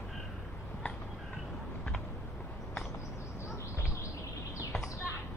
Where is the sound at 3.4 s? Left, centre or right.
Left.